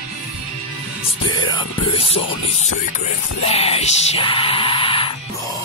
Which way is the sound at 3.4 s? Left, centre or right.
Centre.